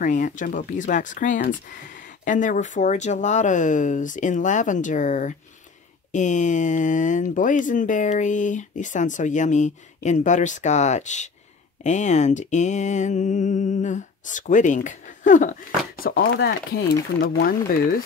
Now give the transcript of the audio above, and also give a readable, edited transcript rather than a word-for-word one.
Jumbo beeswax crayons. And there were 4 gelatos in lavender, in boysenberry, these sound so yummy, in butterscotch, and in squid ink. So all that came from the one booth.